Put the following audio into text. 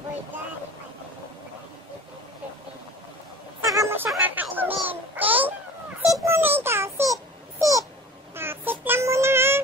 Saka mo siya kakainin, okay? Sit muna ikaw, sit, sit. Ah, sit lang muna ha.